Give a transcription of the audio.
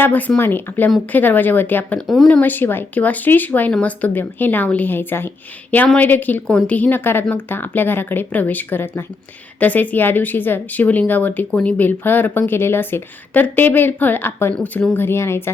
भस्माने आपल्या मुख्य दरवाजावरती आपण ओम नमः शिवाय किंवा श्री शिवाय नमस्तुभ्यम हे नाव लिहायचं आहे. यामुळे देखील कोणतीही नकारात्मकता आपल्या घराकडे प्रवेश करत नाही. तसेच या दिवशी जर शिवलिंगावरती कोणी बेलफळ अर्पण केलेलं असेल तर ते बेलफळ आपण उचलून घरी आणायचं.